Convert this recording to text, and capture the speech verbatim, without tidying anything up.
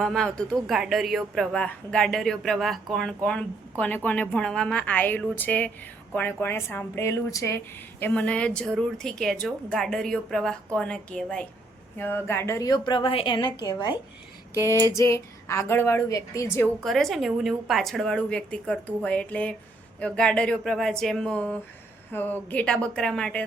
આવતું હતું ગાડરિયો પ્રવાહ. ગાડરિયો પ્રવાહ કોણ કોણ કોને કોને ભણવામાં આવેલું છે, કોણે કોણે સાંભળેલું છે, એ મને જરૂરથી કહેજો. ગાડરિયો પ્રવાહ કોને કહેવાય? ગાડરિયો પ્રવાહ એને કહેવાય કે જે આગળવાળું વ્યક્તિ જેવું કરે છે ને એવું ને એવું પાછળવાળું વ્યક્તિ કરતું હોય. એટલે ગાડરિયો પ્રવાહ જેમ ઘેટા બકરા માટે.